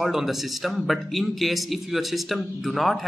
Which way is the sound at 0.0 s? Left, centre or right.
Centre.